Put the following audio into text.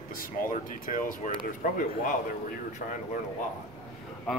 The smaller details where there's probably a while there where you were trying to learn a lot.